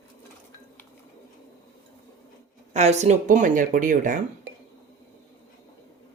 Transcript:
ആവശ്യത്തിന് ഉപ്പും മഞ്ഞൾപ്പൊടിയും ഇടാം.